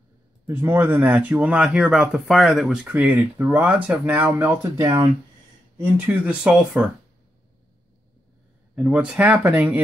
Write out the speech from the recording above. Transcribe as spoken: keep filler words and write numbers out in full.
There's more than that. You will not hear about the fire that was created. The rods have now melted down into the sulfur. And what's happening